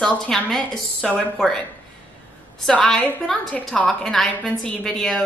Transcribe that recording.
Self-tan mitt is so important. So I've been on TikTok and I've been seeing videos.